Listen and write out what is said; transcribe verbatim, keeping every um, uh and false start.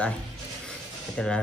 Đây, cái là.